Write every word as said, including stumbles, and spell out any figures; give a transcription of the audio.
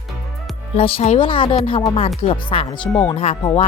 เราใช้เวลาเดินทางประมาณเกือบ สาม ชั่วโมงนะคะ เพราะว่า